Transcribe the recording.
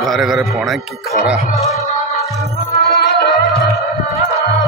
ଘରେ ଘରେ ପଣା, କି ଖରା।